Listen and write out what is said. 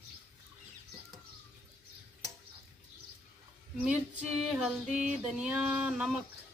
मिर्ची, हल्दी, धनिया, नमक।